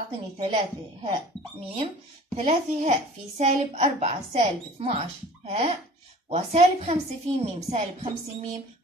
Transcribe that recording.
تعطيني 3 هاء ميم، 3 هاء في سالب 4 سالب 12 هاء، وسالب 5 في ميم سالب 5 ميم.